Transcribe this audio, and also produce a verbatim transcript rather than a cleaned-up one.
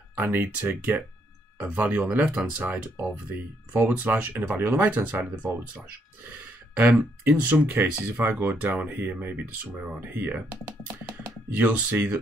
I need to get a value on the left hand side of the forward slash and a value on the right hand side of the forward slash. Um, in some cases, if I go down here, maybe to somewhere on here, you'll see that